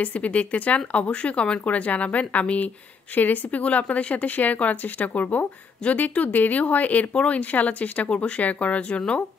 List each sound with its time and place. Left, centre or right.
0.0 s a woman's voice: left